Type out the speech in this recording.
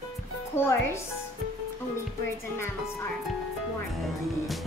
Of course, only birds and mammals are warm-blooded.